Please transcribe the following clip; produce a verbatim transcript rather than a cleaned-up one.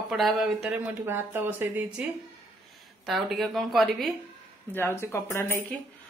କପଡ଼ା ହେବା ଭିତରେ ମୁଁ ଏଠି ଭାତ ବସେଇ ଦେଇଛି। ତା ଆଉ ଟିକେ କଣ କରିବି, ଯାଉଛି କପଡ଼ା ନେଇକି।